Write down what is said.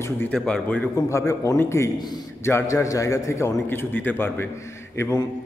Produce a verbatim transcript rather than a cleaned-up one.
কিছু দিতে পারবো। এরকমভাবে অনেকেই যার যার জায়গা থেকে অনেক কিছু দিতে পারবে এবং।